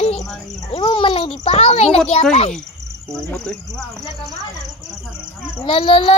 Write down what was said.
Imo man ang gipaaway lagi apa. Kumot eh. La la la.